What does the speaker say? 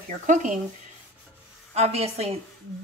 If you're cooking, obviously